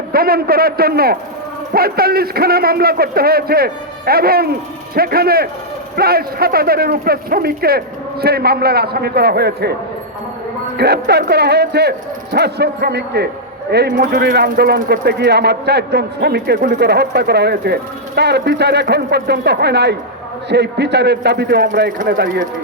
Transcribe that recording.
দমন করার জন্য 45খানা মামলা করতে হয়েছে এবং সেখানে প্রায় 7,000-এর উপরে শ্রমিককে সেই মামলার আসামি করা হয়েছে, গ্রেপ্তার করা হয়েছে 700 শ্রমিককে। এই মজুরির আন্দোলন করতে গিয়ে আমার 4 জন শ্রমিককে গুলি করে হত্যা করা হয়েছে, তার বিচার এখন পর্যন্ত হয় নাই। সেই বিচারের দাবিতেও আমরা এখানে দাঁড়িয়েছি।